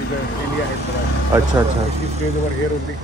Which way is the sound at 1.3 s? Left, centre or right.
Centre.